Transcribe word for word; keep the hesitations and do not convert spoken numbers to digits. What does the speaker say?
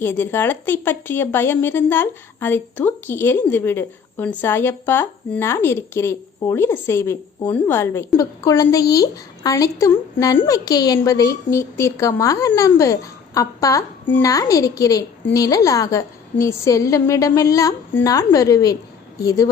எதிர்காலத்தை பற்றிய பயம் இருந்தால் அதை தூக்கி எறிந்துவிடு. உன் சாயப்பா நான் இருக்கிறேன், ஒளிர செய்வேன் உன் வாழ்வை. குழந்தையே, அனைத்தும் நன்மைக்கே என்பதை நீ தீர்க்கமாக நம்பு. அப்பா நான் இருக்கிறேன் நிழலாக. நீ செல்லும் இடமெல்லாம் நான் வருவேன். இது.